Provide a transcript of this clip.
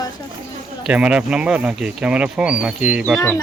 Camera number নাকি camera phone নাকি button?